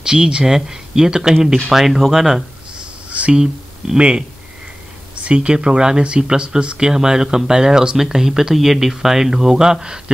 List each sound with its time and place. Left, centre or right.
0.0 s speech: centre
3.1 s a sound: right
3.3 s speech: centre
5.2 s speech: right